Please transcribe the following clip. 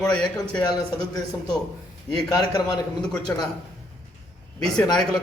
కూడా ఏకం చేయాలనే సదుద్దేశంతో ఈ కార్యక్రమానికి ముందుకొచ్చిన బీసీ నాయకులకు.